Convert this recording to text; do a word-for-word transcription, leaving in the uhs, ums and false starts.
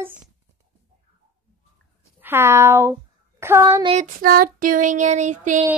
How come it's not doing anything?